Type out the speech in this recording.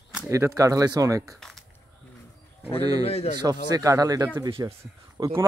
এটা কাঁঠাল আছে অনেক। ওরে সবচেয়ে কাঁঠাল এটাতে বেশি আসছে। ওই কোন।